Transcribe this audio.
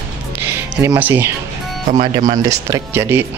Ini masih pemadaman listrik, jadi